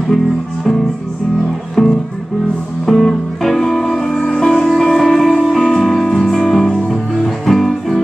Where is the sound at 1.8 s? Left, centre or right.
Centre.